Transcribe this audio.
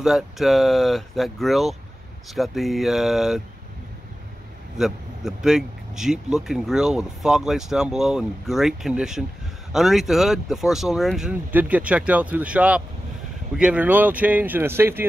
That grill, it's got the big Jeep looking grill with the fog lights down below in great condition. Underneath the hood, the four-cylinder engine did get checked out through the shop. We gave it an oil change and a safety.